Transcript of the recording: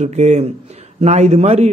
இருக்கு. நான் இது மாதிரி.